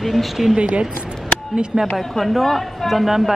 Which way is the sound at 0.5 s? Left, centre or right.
Right.